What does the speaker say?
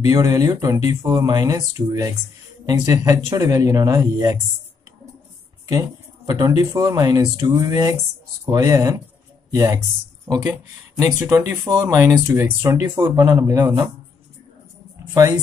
பியோட value 24 minus 2x. Next ஹெச்சோட value என்னன்னா X. Okay, இப்போ 24 minus 2x square x. Okay, next 24 minus 2x, 24 பண்ணால் நம்மளுக்கு என்ன வரும்னா 5.